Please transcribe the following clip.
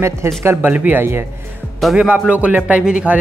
में थेसिकल बल्बी आई है। तो अभी हम आप लोगों को लेफ्ट आई भी दिखा।